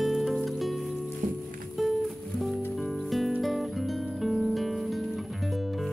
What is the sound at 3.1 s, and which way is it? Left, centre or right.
Music, centre.